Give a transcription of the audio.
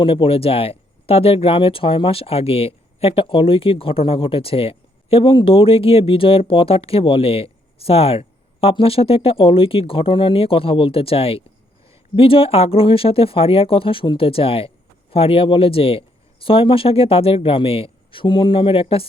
মনে পড়ে যায় তাদের গ্রামে 6 মাস আগে একটা অলৌকিক ঘটনা ঘটেছে এবং দৌড়ে গিয়ে বিজয়ের পথ আটকে বলে, স্যার, আপনার সাথে একটা অলৌকিক ঘটনা নিয়ে কথা বলতে চাই। বিজয় আগ্রহের সাথে ফারিয়ার কথা শুনতে চায়। ফারিয়া বলে যে 6 মাস আগে তাদের গ্রামে সুমন নামের একটা